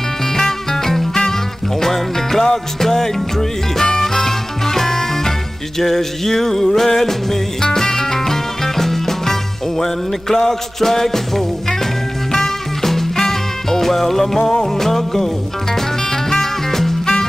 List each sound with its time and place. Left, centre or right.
0.4 s music: centre
17.0 s music: left